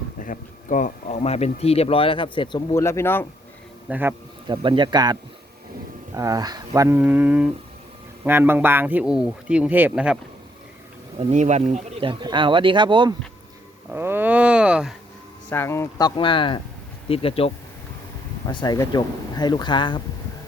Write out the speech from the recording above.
นะครับ ก็ออกมาเป็นที่เรียบร้อยแล้วครับ เสร็จสมบูรณ์แล้วพี่น้อง นะครับ กับบรรยากาศ วัน งานบางๆที่อู่ที่กรุงเทพนะครับ วันนี้วันจันทร์อ้าวสวัสดีครับผม โอ้ สั่งตอกมาติดกระจก มาใส่กระจกให้ลูกค้าครับ